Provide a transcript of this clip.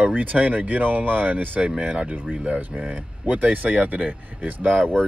A retainer get online and say, man, I just relapsed, man. What they say after that? It's not worth.